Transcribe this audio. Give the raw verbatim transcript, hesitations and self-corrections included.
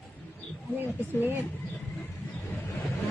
Ano yung kismit?